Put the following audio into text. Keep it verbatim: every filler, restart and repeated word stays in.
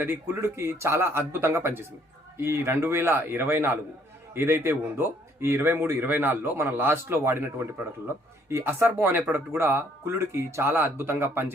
అది కుళ్ళుడికి చాలా అద్భుతంగా పనిచేసింది. ఈ రెండు వేల ఇరవై నాలుగు ఏదైతే ఉందో, ఈ ఇరవై మూడు ఇరవై నాలుగులో మన లాస్ట్లో వాడినటువంటి ప్రొడక్ట్లో ఈ అసర్బో అనే ప్రొడక్ట్ కూడా కుళ్ళుడికి చాలా అద్భుతంగా పనిచేసింది.